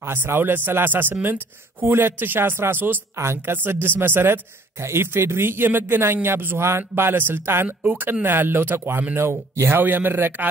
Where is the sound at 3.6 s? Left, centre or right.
Right.